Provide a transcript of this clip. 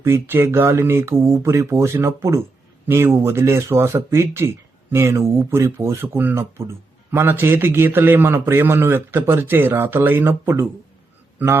పీల్చే గాలి నీకు ఊపిరి పోసినప్పుడు, నీవు వదిలే శ్వాస పీల్చి నేను ఊపిరి పోసుకున్నప్పుడు, మన చేతి గీతలే మన ప్రేమను వ్యక్తపరిచే రాతలైనప్పుడు, నా.